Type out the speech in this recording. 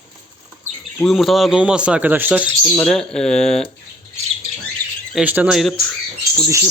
Bu yumurtalar dolmazsa arkadaşlar bunları eşten ayırıp bu dişi